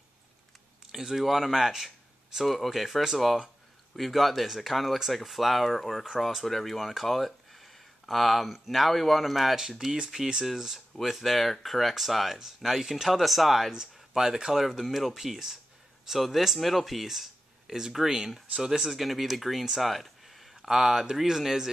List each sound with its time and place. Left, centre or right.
0.9 s speech: centre
9.9 s speech: centre
13.7 s speech: centre